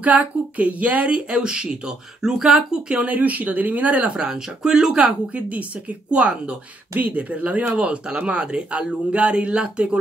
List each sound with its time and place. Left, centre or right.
0.0 s speech: right; by 2.6 s centre
2.9 s speech: right
4.1 s speech: right
5.3 s speech: right